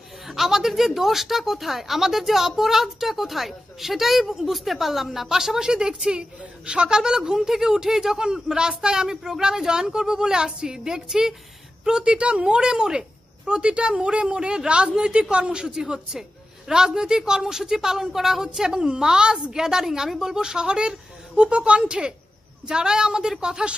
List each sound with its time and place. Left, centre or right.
0.3 s a woman's voice: centre